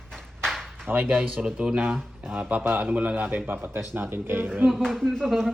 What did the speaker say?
Okay guys, so luto na. Ano muna natin, papatest natin kay Ren.